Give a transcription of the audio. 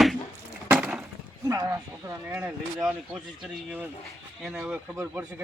મારા છોકરાને એણે લઈ જવાની કોશિશ કરી, હવે એને હવે ખબર પડશે કે.